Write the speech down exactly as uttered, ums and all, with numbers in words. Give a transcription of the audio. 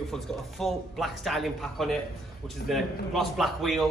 It's got a full black styling pack on it, which is the gloss black wheel.